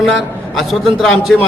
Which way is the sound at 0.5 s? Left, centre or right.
Centre.